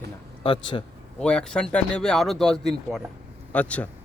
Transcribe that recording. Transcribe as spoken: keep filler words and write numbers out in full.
না। আচ্ছা। ও অ্যাকশনটা নেবে আরও দশ দিন পরে। আচ্ছা।